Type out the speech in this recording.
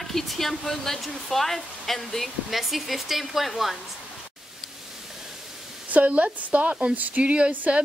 Nike Tiempo Legend 5 and the Messi 15.1s. So let's start on Studio 7.